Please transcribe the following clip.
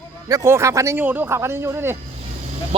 แมคโครขับคันนี้อยู่ดู ขับคันนี้อยู่ดูนี่